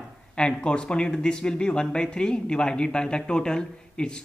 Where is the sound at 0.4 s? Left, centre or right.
Centre.